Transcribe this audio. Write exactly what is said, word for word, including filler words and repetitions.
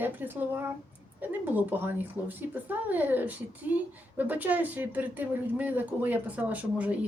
Теплі слова. Не було поганих слов. Всі писали, всі ті. Вибачаюся перед тими людьми, за кого я писала, що може.